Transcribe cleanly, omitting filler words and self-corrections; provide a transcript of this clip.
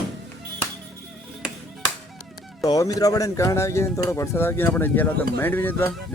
તો હવે મિત્રો, આપણે કારણ આવી ગયા છે ને થોડોક વરસાદ આવી ગયો ને આપણે ગયેલા તો માંડવી નેદવા.